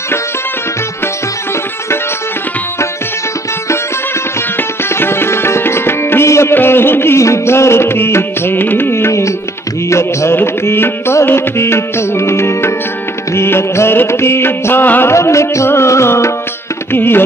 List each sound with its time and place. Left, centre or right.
4.6 s music: left
15.1 s music: left